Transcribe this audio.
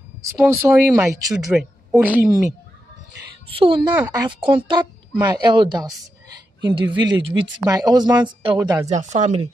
Sponsoring my children, only me. So now I've contacted my elders in the village with my husband's elders, their family.